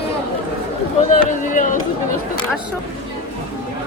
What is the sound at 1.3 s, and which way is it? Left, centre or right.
Run, left.